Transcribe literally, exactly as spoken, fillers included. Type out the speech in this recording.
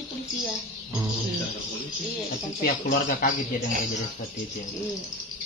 Polisi ya. Hmm. Iya. Tapi pihak keluarga kaget ya dengan kejadian seperti itu ya. Iya.